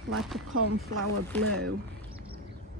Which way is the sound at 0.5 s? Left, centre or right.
Right.